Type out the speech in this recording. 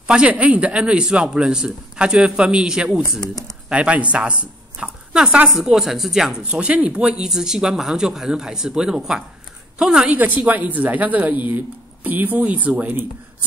发现哎，你的 MHC1 我不认识，它就会分泌一些物质来把你杀死。好，那杀死过程是这样子，首先你不会移植器官马上就产生排斥，不会那么快。通常一个器官移植来，像这个以皮肤移植为例。